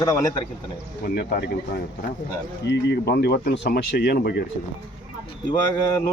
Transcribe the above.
1ನೇ ತಾರೀಕಿಂತಾನೆ. 1ನೇ ತಾರೀಕಿಂತ ಇರ್ತಾರೆ. ಈಗ ಬಂದು ಇವತ್ತಿನ ಸಮಸ್ಯೆ ಏನು ಬಗೆಹರಿಸಿದ್ರು? ಇವಾಗ.